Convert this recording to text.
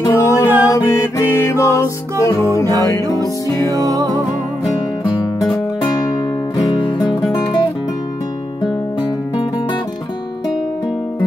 No la vivimos con una ilusión.